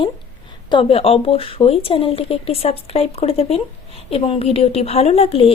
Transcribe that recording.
তবে অবশ্যই চ্যানেলটিকে একটি সাবস্ক্রাইব করে দেবেন এবং ভিডিওটি ভালো লাগলে।